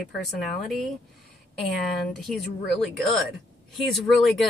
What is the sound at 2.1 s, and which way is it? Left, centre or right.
Speech, centre.